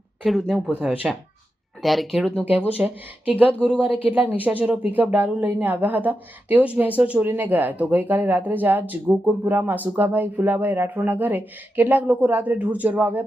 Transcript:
ખેડૂતને ઊભો થયો છે. ત્યારે ખેડૂતનું કહેવું છે કે ગત ગુરુવારે કેટલાક નિશાચરો પિકઅપ ડાલુ લઈને આવ્યા હતા, તેઓ જ ભેંસો ચોરીને ગયા. તો ગઈકાલે રાત્રે જ આજ ગોકુળપુરામાં સુકાભાઈ ફુલાભાઈ રાઠોડના ઘરે કેટલાક લોકો રાત્રે ઢોર ચોરવા આવ્યા.